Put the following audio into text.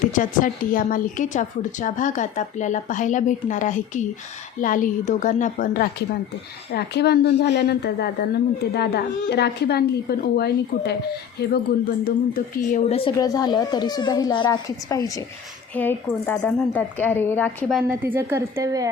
तिच्यासाठी या मालिकेच्या पुढच्या भागात आपल्याला पाहायला भेटणार आहे की लाली दोघांना पण राखी बांधते. राखी बांधून झाल्यानंतर दादांना म्हणते, दादा राखी बांधली पण ओवाळणी कुठं आहे? हे बघून बंधू म्हणतो की एवढं सगळं झालं तरीसुद्धा हिला राखीच पाहिजे. हे ऐकून दादा म्हणतात की अरे राखी बांधणं तिचं कर्तव्य आहे.